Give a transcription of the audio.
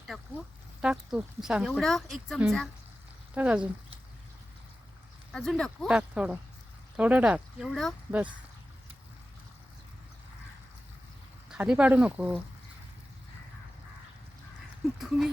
टाकू? टाक तू, सांगते. एवढं एक चमचा? टाक अजून. अजून टाकू? टाक थोडं थोडं टाक. एवढं? बस, खाली पाडू नको. तुम्ही.